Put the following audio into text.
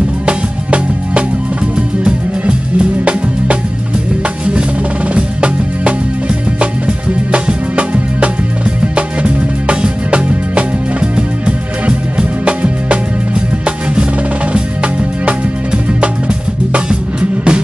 (no speech)